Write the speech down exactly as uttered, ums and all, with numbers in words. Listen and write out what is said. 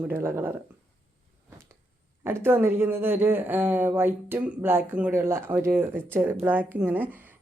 കൂടെയുള്ള കളറ്. അടുത്ത് വന്നിരിക്കുന്നത് ഒരു വൈറ്റും ബ്ലാക്കും കൂടെയുള്ള ഒരു ബ്ലാക്ക് ഇങ്ങനെ.